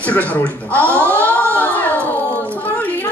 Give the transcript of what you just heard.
가 잘 어울린다고. 맞아요. 저 초등학교.